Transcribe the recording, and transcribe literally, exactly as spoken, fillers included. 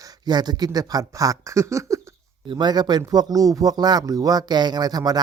อยากจะกินแต่ผัดผัก หรือไม่ก็เป็นพวกลู่พวกลาบหรือว่าแกงอะไรธรรมดา